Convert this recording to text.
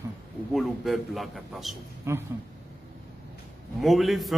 U b'olu bɛɛ bila ka taa so. Mobili fɛn.